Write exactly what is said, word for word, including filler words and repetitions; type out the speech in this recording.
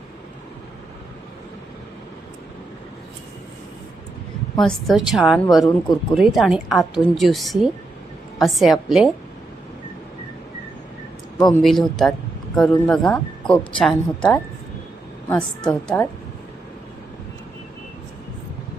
मस्त छान वरून कुरकुरीत आणि आतून ज्युसी असे आपले बोंबील होतात. करून बघा, खूप छान होतात, मस्त होतात.